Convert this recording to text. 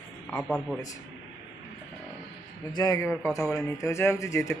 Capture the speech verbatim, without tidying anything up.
আপার পড়েছে। যাই হোক, এবার কথা বলে নিতে হবে। যাই হোক, যে যেতে।